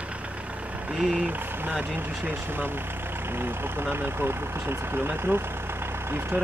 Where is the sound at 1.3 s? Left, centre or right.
Right.